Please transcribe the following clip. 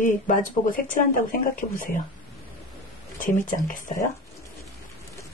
마주보고 색칠한다고 생각해보세요. 재밌지 않겠어요?